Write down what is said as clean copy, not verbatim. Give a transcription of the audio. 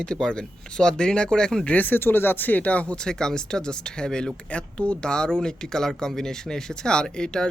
নিতে পারবেন। সো আর দেরি না করে এখন ড্রেসে চলে যাচ্ছি। এটা হচ্ছে কামিজটা, just have a look, এত দারুণ একটি কালার কম্বিনেশনে এসেছে। আর এটার